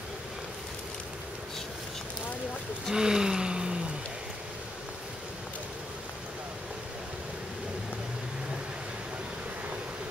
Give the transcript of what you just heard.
(no speech)